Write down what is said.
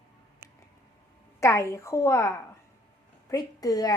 ไก่คั่ว พริกเกลือ